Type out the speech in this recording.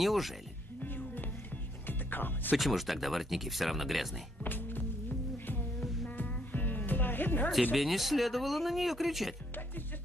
Неужели? Почему же тогда воротники все равно грязные? Тебе не следовало на нее кричать.